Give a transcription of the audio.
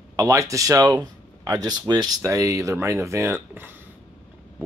I like the show. I just wish their main event